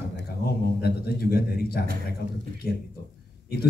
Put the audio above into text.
Mereka ngomong, dan tentunya juga dari cara mereka berpikir gitu. Itu.